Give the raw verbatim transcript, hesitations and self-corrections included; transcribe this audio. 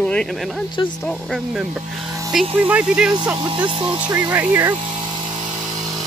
And I just don't remember. I think we might be doing something with this little tree right here.